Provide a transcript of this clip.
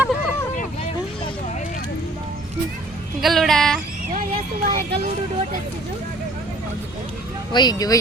ગલુડા. વહી ગયું, વહી.